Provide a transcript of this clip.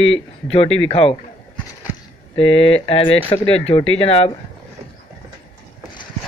جھوٹی وکھاؤ۔ تے ایہہ ویکھ سکدے ہو جھوٹی جناب۔